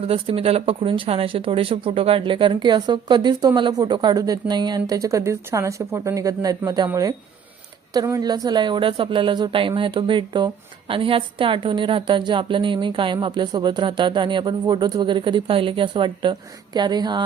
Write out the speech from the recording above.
जबरदस्ती मी त्याला पकडून छान असे थोडेसे फोटो काढले, कारण की असं कधीच तो मला फोटो काढू देत नाही आणि त्याचे कधीच छान असे फोटो निघत नाहीत. मग त्यामुळे तर म्हटलं चला, एवढाच आपल्याला जो टाईम आहे तो भेटतो आणि ह्याच त्या आठवणी राहतात ज्या आपल्या नेहमी कायम आपल्यासोबत राहतात. आणि आपण फोटोज वगैरे कधी पाहिले की असं वाटतं की अरे हा.